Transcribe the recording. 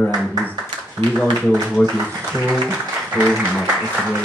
And he's also working so, so much. It's really.